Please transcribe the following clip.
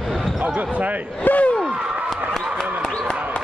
Oh, good save. Woo!